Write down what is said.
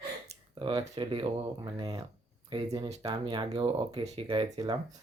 তো অ্যাকচুয়ালি ও মানে এই জিনিসটা আমি আগেও ওকে শিখাইছিলাম।